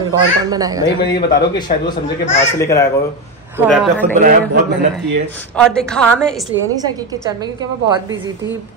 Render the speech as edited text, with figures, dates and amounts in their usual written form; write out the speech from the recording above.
और कौन बनाएगा? नहीं, मैं ये बता रहा हूँ कि शायद वो समझे कि बाहर से लेकर आएगा, तो रैप खुद बनाया, बहुत मेहनत की है। और दिखा मैं इसलिए नहीं सकी किचन में क्योंकि मैं बहुत बिजी थी।